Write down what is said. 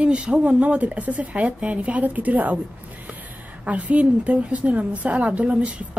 مش هو النمط الأساسي في حياتنا، يعني في حاجات كتيرة قوي. عارفين تامر حسني لما سأل عبد الله مشرف.